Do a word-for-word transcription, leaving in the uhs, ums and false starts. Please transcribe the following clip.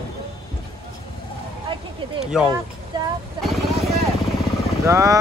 Yo. Da.